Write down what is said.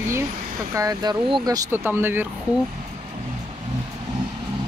Какая дорога, что там наверху.